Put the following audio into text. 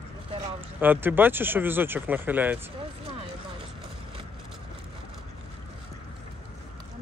Витирав вже. А ти бачиш, що візочок нахиляється? Я знаю, бачу.